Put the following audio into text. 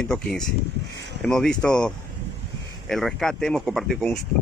115. Hemos visto el rescate, hemos compartido con